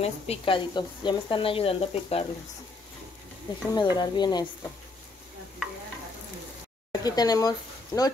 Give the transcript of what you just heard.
Picaditos, ya me están ayudando a picarlos. Déjenme dorar bien esto. Aquí tenemos los